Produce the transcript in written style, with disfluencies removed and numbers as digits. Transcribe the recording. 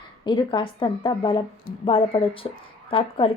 మీరు కాస్తంత బాధపడవచ్చు. తాత్కాలిక.